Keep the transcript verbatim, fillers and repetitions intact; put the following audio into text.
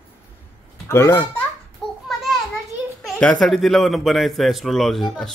कळलं? आता बुक मध्ये एनर्जी. त्यासाठी तिला बन- बनायचं आहे ॲस्ट्रोलॉजी.